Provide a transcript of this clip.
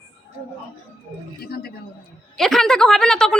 এখান থেকে হবে না তখন।